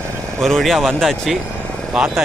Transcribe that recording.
ஒரு வழியாக வந்தாச்சு, பார்த்தா.